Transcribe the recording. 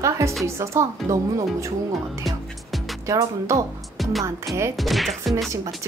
할 수 있어서 너무너무 좋은 것 같아요. 여러분도 엄마한테 등짝 스매싱 받지